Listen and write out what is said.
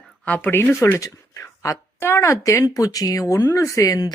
அப்படின்னு சொல்லுச்சு. அத்தானா தேன் பூச்சியும் ஒன்னு சேர்ந்து.